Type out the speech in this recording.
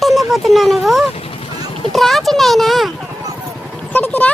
ఎందుకు పోతున్నావు నువ్వు? ఇటు రా చిన్నాయనా, ఇక్కడికి రా.